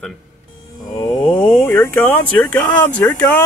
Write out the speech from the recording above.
Oh, here it comes, here it comes, here it comes.